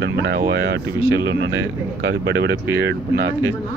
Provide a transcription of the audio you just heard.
बनाया हुआ है आर्टिफिशियल, उन्होंने काफ़ी बड़े बड़े पेड़ बना के।